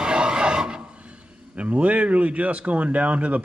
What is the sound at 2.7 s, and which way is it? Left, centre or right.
Speech, right.